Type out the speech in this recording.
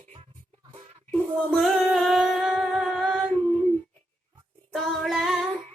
หัวมึง ตอแหล